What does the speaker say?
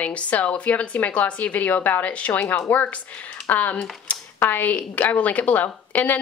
So if you haven't seen my Glossier video about it showing how it works, I will link it below. And then